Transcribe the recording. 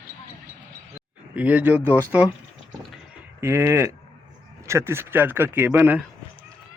ये जो दोस्तों, ये 3650 का केबन है।